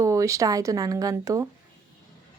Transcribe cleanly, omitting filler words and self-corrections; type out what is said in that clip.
ಇಷ್ಟ ಆಯಿತು ನನಗಂತೂ.